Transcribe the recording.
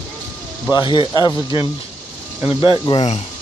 But I hear African in the background.